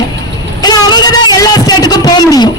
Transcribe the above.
ஏன்னா அவங்க தான் எல்லா ஸ்டேட்டுக்கும் போக முடியும்.